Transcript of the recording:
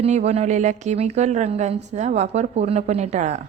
बनवलेल्या केमिकल रंगांचा वापर पूर्णपणे टाळा.